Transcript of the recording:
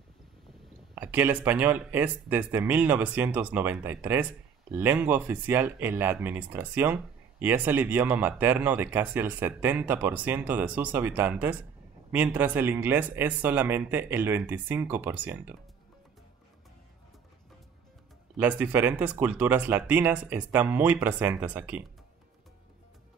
Aquí el español es desde 1993 lengua oficial en la administración y es el idioma materno de casi el 70% de sus habitantes, mientras el inglés es solamente el 25%. Las diferentes culturas latinas están muy presentes aquí.